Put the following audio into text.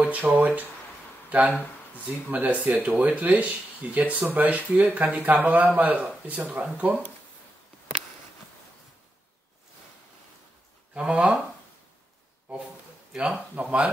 Schaut, dann sieht man das hier deutlich. Hier jetzt zum Beispiel, kann die Kamera mal ein bisschen rankommen. Kamera. Auf, ja, nochmal.